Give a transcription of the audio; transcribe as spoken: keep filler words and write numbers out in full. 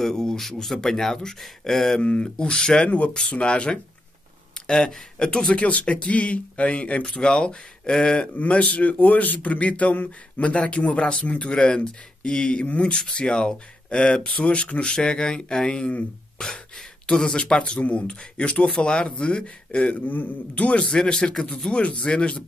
Os, os apanhados, um, o Xano, a personagem, A, a todos aqueles aqui em, em Portugal, uh, mas hoje permitam-me mandar aqui um abraço muito grande e muito especial a pessoas que nos seguem em todas as partes do mundo. Eu estou a falar de uh, duas dezenas, cerca de duas dezenas de